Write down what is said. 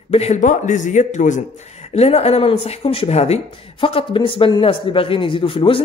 بالحلبه لزيادة الوزن. لهنا أنا ما ننصحكمش بهذه، فقط بالنسبة للناس اللي باغيين يزيدوا في الوزن.